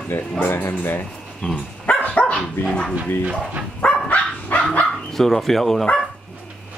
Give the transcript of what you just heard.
That Blenheim there. Ruby, Ruby. So roughly how old now?